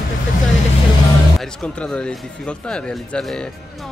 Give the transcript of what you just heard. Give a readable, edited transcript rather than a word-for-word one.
Imperfezione dell'essere umano. Hai riscontrato delle difficoltà a realizzare? No.